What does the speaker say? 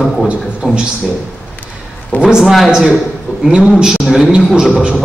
Наркотиков в том числе. Вы знаете не лучше, наверное, не хуже, прошу.